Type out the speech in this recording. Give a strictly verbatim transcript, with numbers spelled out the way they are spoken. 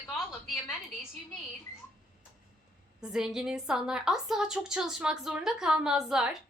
All of the amenities you need. Zengin insanlar asla çok çalışmak zorunda kalmazlar.